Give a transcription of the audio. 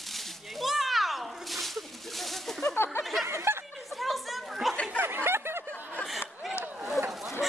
Wow! Cleanest house ever.